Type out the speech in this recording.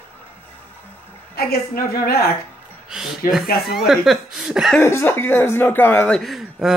I guess no turn back. Tokyo's Castle waits. It's like there's no comment. I'm like,